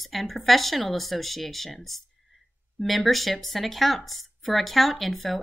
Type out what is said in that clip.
And professional associations. Memberships and accounts for account info